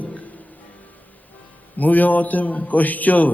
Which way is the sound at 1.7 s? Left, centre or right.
Left.